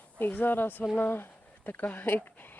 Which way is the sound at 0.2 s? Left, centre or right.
Left.